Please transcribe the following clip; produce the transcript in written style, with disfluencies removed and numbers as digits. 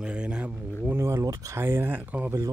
เลยนะครับโอ้โหนี่ว่ารถใครนะฮะก็เป็นรถ